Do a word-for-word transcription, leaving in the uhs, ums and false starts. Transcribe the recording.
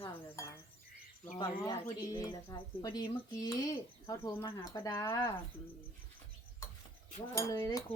ข้าวนะคะ มาฟังยา พอดี เลยนะคะ พอดีเมื่อกี้เขาโทรมาหาป้าดา อืม ก็เลยได้คุ